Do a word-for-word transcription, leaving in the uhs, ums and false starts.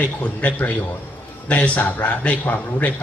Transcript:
คุณได้ประโยชน์ ได้สาระได้ความรู้ได้